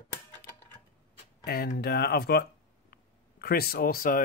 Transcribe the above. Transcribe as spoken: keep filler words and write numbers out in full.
And uh, I've got Chris also.